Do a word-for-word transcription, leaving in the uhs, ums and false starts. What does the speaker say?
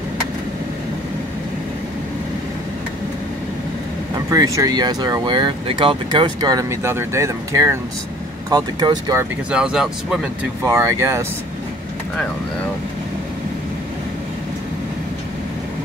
I'm pretty sure you guys are aware. They called the Coast Guard on me the other day. Them Karens called the Coast Guard because I was out swimming too far, I guess. I don't know.